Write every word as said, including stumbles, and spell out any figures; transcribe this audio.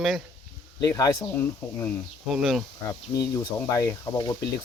ไหม เลขท้ายสองหกหนึ่ง หกหนึ่ง ครับ มีอยู่สองใบเขาบอกว่าเป็นเลข